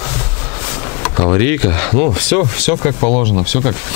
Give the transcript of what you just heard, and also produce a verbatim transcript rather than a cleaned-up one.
Аварийка. Ну, все, все как положено, все как.